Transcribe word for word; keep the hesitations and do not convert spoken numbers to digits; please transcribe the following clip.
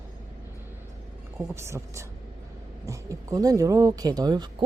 고급스럽죠. 네, 입구는 이렇게 넓고.